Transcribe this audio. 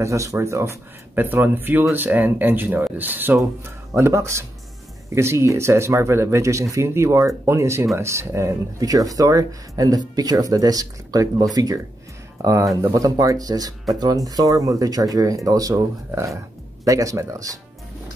Pesos worth of Petron fuels and engine oils. So on the box, you can see it says Marvel Avengers Infinity War only in cinemas, and picture of Thor and the picture of the desk collectible figure. On the bottom part it says Petron Thor Multicharger and also diecast metals.